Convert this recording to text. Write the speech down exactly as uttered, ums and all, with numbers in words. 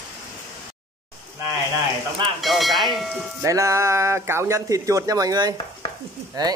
Này này, tao đang cho cái. Đây là cáo nhân thịt chuột nha mọi người. Đấy.